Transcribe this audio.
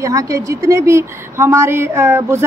यहाँ के जितने भी हमारे बुजुर्ग।